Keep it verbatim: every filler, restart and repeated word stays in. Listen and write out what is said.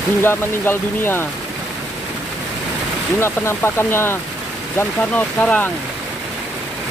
Hingga meninggal dunia. Inilah penampakannya Jan Sarno sekarang.